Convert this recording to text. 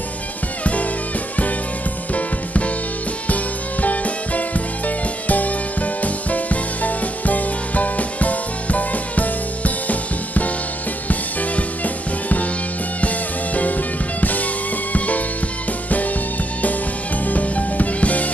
(no speech)